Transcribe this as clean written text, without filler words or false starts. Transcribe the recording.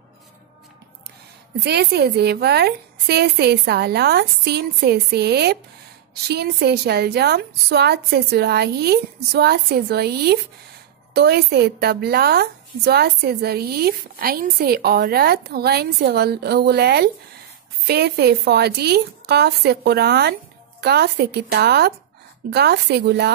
ज़े से ज़ेवर, से साला, सीन से सेब, शीन से शलजम, स्वाद से सुराही, ज़्वाद से ज़ईफ़, तोय से तबला, ज़्वाद से ज़रीफ़, ऐन से औरत, गैन से गुलैल, फे से फौजी, काफ से कुरान, काफ से किताब, गाफ से गुलाब।